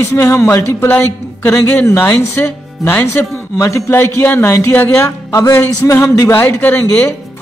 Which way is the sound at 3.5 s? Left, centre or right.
Left.